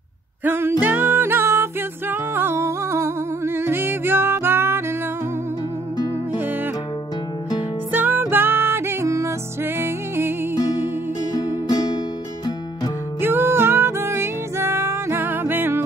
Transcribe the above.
Come down off your throne and leave your body alone. Yeah. Somebody must change. You are the reason I've been.